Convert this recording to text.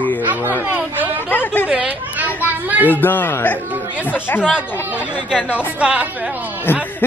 Come on, don't do that. It's done. It's a struggle when you ain't got no scarf at home.